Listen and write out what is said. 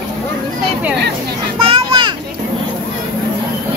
Miss అయిపోయావు.